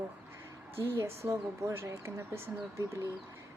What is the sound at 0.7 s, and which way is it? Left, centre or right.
A woman's voice, right.